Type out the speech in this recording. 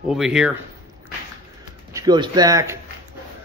over here, which goes back.